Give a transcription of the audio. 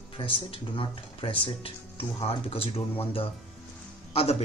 Press it. Do not press it too hard because you don't want the other bit.